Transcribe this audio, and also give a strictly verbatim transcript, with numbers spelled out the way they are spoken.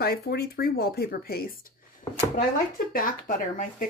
five forty-three wallpaper paste, but I like to back butter my